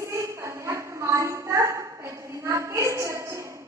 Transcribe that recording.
से कन्याकुमारी तक कैटरीना के चर्चे हैं।